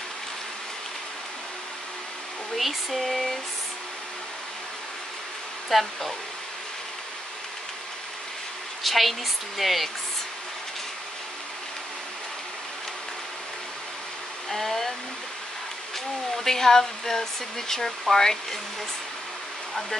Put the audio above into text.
Oasis Tempo. Chinese lyrics. And oh, they have the signature part in this on the